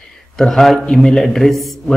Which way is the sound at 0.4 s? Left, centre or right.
Centre.